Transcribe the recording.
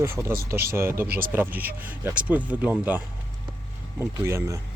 Od razu też sobie dobrze sprawdzić, jak spływ wygląda. Montujemy.